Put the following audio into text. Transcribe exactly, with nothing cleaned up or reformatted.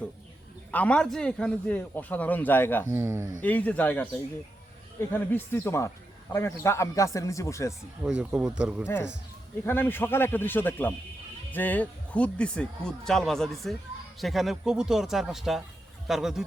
আমার যে এখানে যে অসাধারণ জায়গা, হুম। এই যে জায়গাটা, এই যে এখানে বিস্তৃত মাঠ, আর আমি একটা গা- আমি গাছের নিচে বসে আছি। ওই যে কবুতর হ্যাঁ, ঘুরতেছে। এখানে আমি সকালে একটা দৃশ্য দেখলাম যে খুদ দিছে, খুদ চাল ভাজা দিছে, সেখানে কবুতর চার পাঁচটা, তারপরে দুই।